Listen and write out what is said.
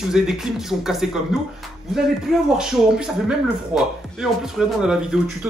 Si vous avez des clims qui sont cassés comme nous, vous n'allez plus avoir chaud. En plus, ça fait même le froid. Et en plus, regardez, on a la vidéo tuto.